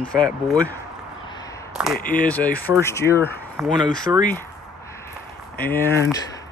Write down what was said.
Fatboy. It is a first year 103, and